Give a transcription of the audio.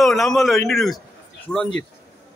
নাম বলো, ইন্ট্রোডিউস। সুরঞ্জিত।